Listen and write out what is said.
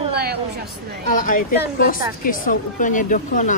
Je úžasný. Ale i ty kostky jsou úplně dokonalé.